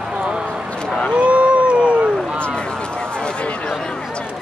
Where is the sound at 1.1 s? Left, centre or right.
Right.